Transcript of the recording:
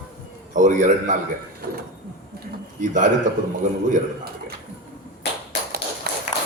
ಅವ್ರಿಗೆ ಎರಡು ನಾಲ್ಗೆ, ಈ ದಾರಿ ತಪ್ಪದ ಮಗನಿಗೂ ಎರಡು ನಾಲ್ಗೆ.